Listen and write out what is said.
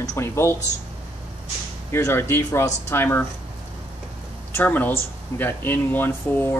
120 volts. Here's our defrost timer terminals. We've got N14,